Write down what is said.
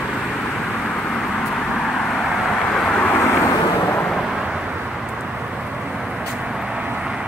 (no speech)